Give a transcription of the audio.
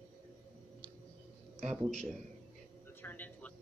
Applejack. Turned into a.